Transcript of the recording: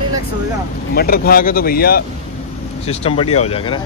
मटर खा के तो भैया सिस्टम बढ़िया हो जाएगा ना।